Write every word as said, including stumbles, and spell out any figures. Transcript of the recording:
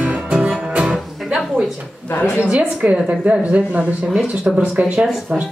Тогда пойте. Да. Если детская, тогда обязательно надо все вместе, чтобы раскачаться, потому что